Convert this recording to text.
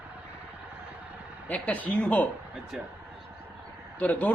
একটা সিংহ। আচ্ছা। তোরে দৌড়।